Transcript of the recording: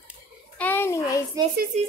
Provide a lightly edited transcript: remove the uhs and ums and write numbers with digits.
Anyways, this is